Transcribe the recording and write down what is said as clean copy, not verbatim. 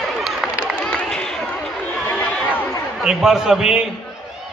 एक बार सभी।